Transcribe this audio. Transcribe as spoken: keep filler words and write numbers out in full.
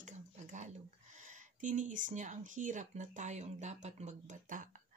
Tagalog. Tiniis niya ang hirap na tayo ang dapat magbata.